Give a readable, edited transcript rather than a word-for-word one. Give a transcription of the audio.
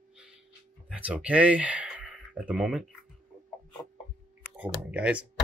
That's okay at the moment. Hold on, guys.